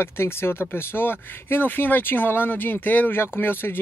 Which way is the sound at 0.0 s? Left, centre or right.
Left.